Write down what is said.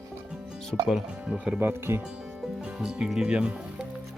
Super do herbatki z igliwiem.